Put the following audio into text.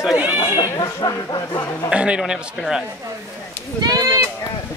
And they don't have a spinneret.